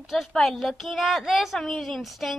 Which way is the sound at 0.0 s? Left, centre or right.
Centre.